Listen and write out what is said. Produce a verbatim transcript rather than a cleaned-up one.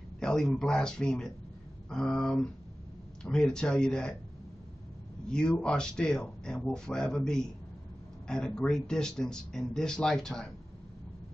They'll even blaspheme it. Um, I'm here to tell you that you are still and will forever be at a great distance in this lifetime.